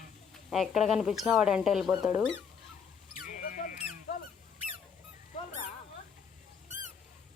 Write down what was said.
ఎక్కడ కనిపించినా వాడు వెంట వెళ్ళిపోతాడు.